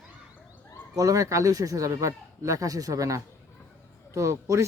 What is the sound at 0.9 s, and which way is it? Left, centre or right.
Speech, right.